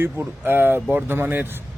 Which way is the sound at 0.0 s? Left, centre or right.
Right.